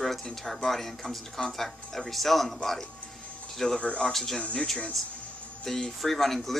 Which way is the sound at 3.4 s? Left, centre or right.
Centre.